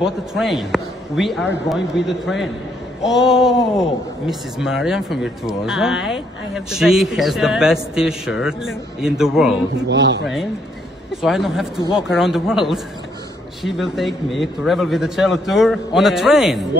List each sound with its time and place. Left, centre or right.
0.0 s speech: centre
9.8 s speech: right
11.1 s speech: centre